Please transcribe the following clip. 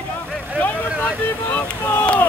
Ganpati Bappa.